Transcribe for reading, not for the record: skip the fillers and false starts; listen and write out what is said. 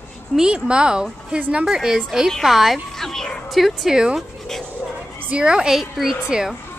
Meet Mo. His number is 85220832.